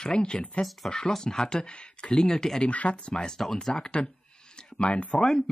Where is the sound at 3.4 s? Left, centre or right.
Centre.